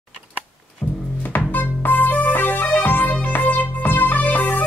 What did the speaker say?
(no speech)